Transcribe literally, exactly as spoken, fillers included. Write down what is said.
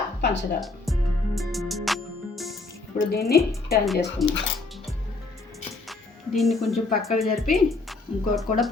పంచదార. ఇప్పుడు దీన్ని టర్న్ చేసుకుందాం. దీన్ని కొంచెం పక్కకు జరిపి ఇంకోటి కూడా.